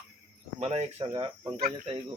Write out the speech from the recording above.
मला एक सांगा, पंकजाताई.